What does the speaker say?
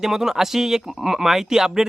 माध्यमातून अशी एक माहिती अपडेट.